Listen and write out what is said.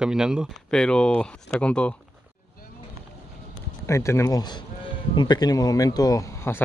Caminando, pero está con todo. Ahí tenemos un pequeño monumento a San